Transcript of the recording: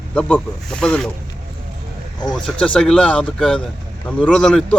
ದಬ್ಬದಿಲ್ಲ ಅವು. ಅವು ಸಕ್ಸಸ್ ಆಗಿಲ್ಲ. ಅದಕ್ಕೆ ನಮ್ಮ ವಿರೋಧನೂ ಇತ್ತು.